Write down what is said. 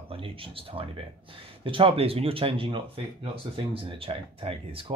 My nutrients a tiny bit. The trouble is when you're changing lots of things in the tank, it's quite